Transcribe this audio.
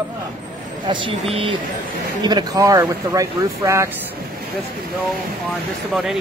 SUV, even a car with the right roof racks. This can go on just about any